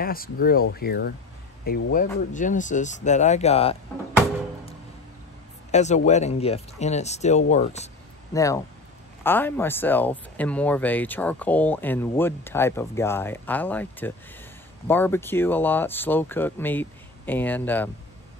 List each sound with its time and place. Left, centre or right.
0.0 s speech: left
5.7 s speech: left
8.3 s speech: centre